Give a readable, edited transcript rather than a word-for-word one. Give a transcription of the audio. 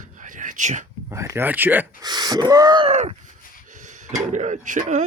Гаряче. Гаряче. Гаряче.